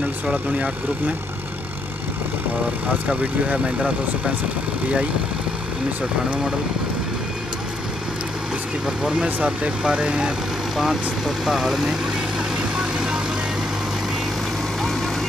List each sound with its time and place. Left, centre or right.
0.3 s speech: right
8.8 s speech: centre
9.2 s speech: right
9.8 s speech: right
10.8 s speech: centre
12.7 s vehicle: centre